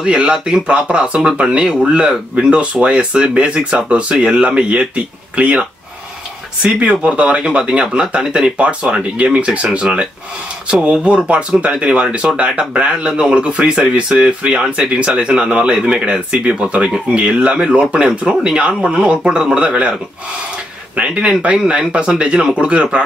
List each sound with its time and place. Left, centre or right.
0.0 s speech: centre